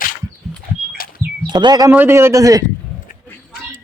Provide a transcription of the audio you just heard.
দেখ, আমি ওইদিকে যাইতেছি।